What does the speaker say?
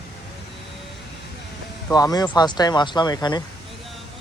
তো আমিও first time আসলাম এখানে।